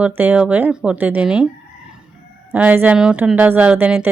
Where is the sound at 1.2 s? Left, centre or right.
Centre.